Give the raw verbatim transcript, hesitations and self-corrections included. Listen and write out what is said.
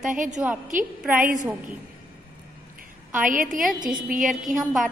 है जो आपकी प्राइस होगी। आईथ ईयर, जिस भी ईयर की हम बात।